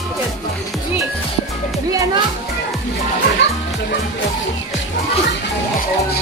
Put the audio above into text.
Mi, ano?